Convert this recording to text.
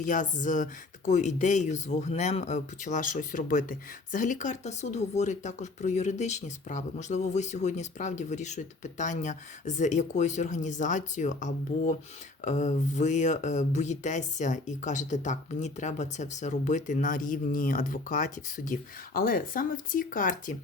Я з такою ідеєю, з вогнем почала щось робити. Взагалі карта суд говорить також про юридичні справи. Можливо, ви сьогодні справді вирішуєте питання з якоюсь організацією, або ви боїтеся і кажете: так, мені треба це все робити на рівні адвокатів, судів. Але саме в цій карті.